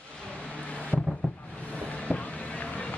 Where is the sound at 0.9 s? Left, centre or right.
Centre.